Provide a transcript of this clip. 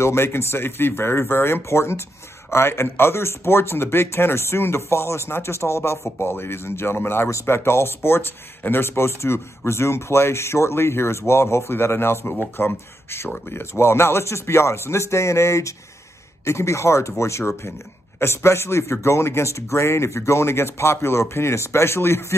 Still making safety very, very important. All right, and other sports in the Big Ten are soon to follow. It's not just all about football, ladies and gentlemen. I respect all sports, and they're supposed to resume play shortly here as well, and hopefully that announcement will come shortly as well. Now, let's just be honest. In this day and age, it can be hard to voice your opinion, especially if you're going against the grain, if you're going against popular opinion, especially if